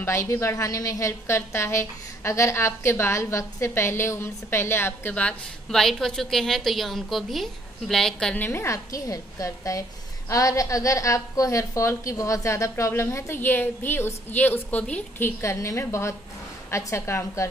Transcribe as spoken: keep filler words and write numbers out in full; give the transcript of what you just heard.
लंबाई भी बढ़ाने में हेल्प करता है। अगर आपके बाल वक्त से पहले, उम्र से पहले आपके बाल वाइट हो चुके हैं तो यह उनको भी ब्लैक करने में आपकी हेल्प करता है। और अगर आपको हेयर फॉल की बहुत ज़्यादा प्रॉब्लम है तो ये भी उस ये उसको भी ठीक करने में बहुत अच्छा काम करता है।